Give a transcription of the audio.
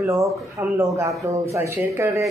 हम लोग आप लोगों के साथ शेयर कर रहे हैं।